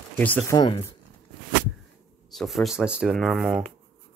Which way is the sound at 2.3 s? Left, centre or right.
Centre.